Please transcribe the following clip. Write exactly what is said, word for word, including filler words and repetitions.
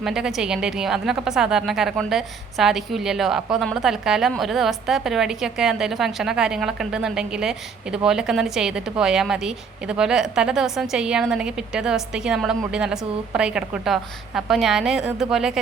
ഒക്കെ ചെയ്യേണ്ടിയിരിക്കും. അതിനൊക്കെ ഇപ്പോൾ സാധാരണക്കാരെ കൊണ്ട് സാധിക്കില്ലല്ലോ. അപ്പോൾ നമ്മൾ തൽക്കാലം ഒരു ദിവസത്തെ പരിപാടിക്കൊക്കെ എന്തെങ്കിലും ഫംഗ്ഷനോ കാര്യങ്ങളൊക്കെ ഉണ്ടെന്നുണ്ടെങ്കിൽ ഇതുപോലൊക്കെ ഒന്ന് ചെയ്തിട്ട് പോയാൽ മതി. ഇതുപോലെ തലേ ദിവസം ചെയ്യുകയാണെന്നുണ്ടെങ്കിൽ പിറ്റേ ദിവസത്തേക്ക് നമ്മുടെ മുടി നല്ല സൂപ്പറായി കിടക്കും കേട്ടോ. അപ്പോൾ ഞാൻ ഇതുപോലെയൊക്കെ.